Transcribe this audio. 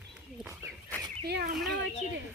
আমরাও আছি রে।